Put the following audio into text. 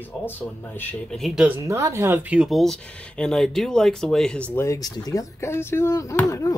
He's also in nice shape, and he does not have pupils, and I do like the way his legs... Do the other guys do that? No, I don't.